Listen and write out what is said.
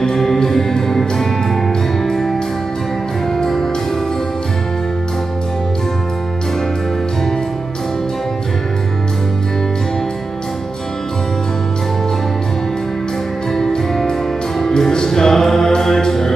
If the sky turns.